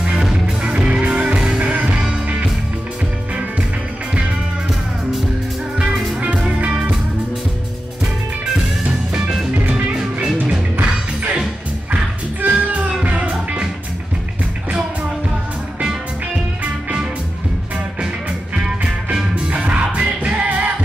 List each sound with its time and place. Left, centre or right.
0.6 s music: right
6.6 s music: right
11.9 s music: right
19.3 s music: right